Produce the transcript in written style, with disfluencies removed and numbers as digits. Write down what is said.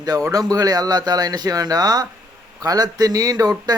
இந்த உடம்புகளை அல்லாஹ் தாலா என்ன செய்ய வேண்டாம், களத்து நீண்ட ஒட்ட.